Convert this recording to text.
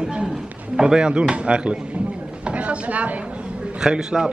Wat ben je aan het doen eigenlijk? Wij gaan slapen. Gaan jullie slapen?